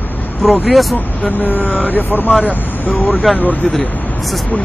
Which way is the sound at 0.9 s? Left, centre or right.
Left.